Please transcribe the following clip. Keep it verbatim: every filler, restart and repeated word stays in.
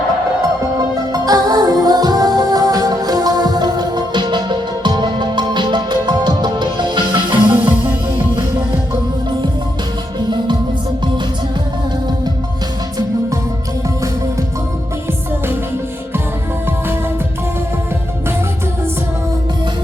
Oh, oh, oh. 아련하게 흘러오는 피아노 선율처럼 창문 밖에 흐른 봄비 소리 가득해. 내 두 손을.